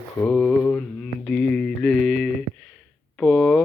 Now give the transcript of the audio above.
যখন দিলে।